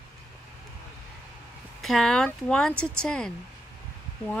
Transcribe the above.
Count 1 to 10. 1.